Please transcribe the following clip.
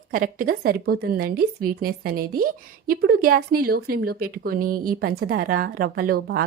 కరెక్ట్గా సరిపోతుందండి స్వీట్నెస్ అనేది. ఇప్పుడు గ్యాస్ని లో ఫ్లేమ్లో పెట్టుకొని ఈ పంచదార రవ్వలో బాగా